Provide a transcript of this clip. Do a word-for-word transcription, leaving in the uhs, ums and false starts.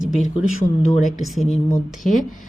বের করে সুন্দর একটা সিনির মধ্যে।